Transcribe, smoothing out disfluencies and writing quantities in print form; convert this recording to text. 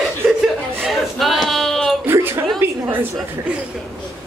We're trying to beat Nora's record.